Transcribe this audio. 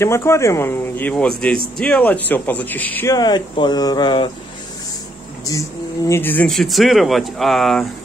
Этим аквариумом его здесь сделать, все позачищать, не дезинфицировать, а